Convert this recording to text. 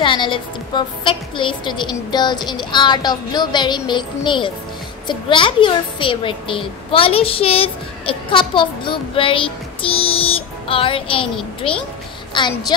Channel is the perfect place to indulge in the art of blueberry milk nails. So grab your favorite nail polishes, a cup of blueberry tea or any drink, and